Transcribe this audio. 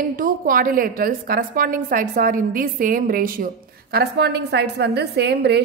In two quadrilaterals, corresponding sides are in the same ratio. Corresponding sides வந்து same.